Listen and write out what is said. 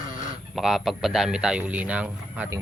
Makapagpadami tayo uli ng ating